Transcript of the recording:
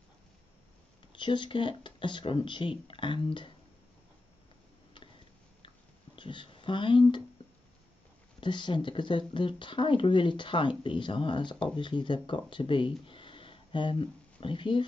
Just get a scrunchie and just find the centre, because they're tied really tight, these are, as obviously they've got to be. But if you